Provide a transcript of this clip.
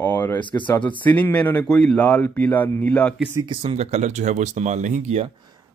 और इसके साथ साथ सीलिंग में इन्होंने कोई लाल, पीला, नीला किसी किस्म का कलर जो है वो इस्तेमाल नहीं किया।